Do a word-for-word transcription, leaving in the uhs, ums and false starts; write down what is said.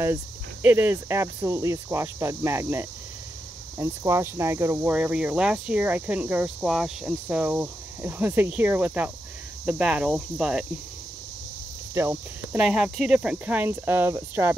It is absolutely a squash bug magnet. And squash and I go to war every year. Last year I couldn't grow squash, and so it was a year without the battle, but still. Then I have two different kinds of strawberries.